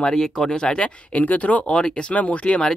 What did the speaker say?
हमारे ये कॉर्नियोसाइट्स हैं इनके थ्रू, और इसमें मोस्टली हमारे।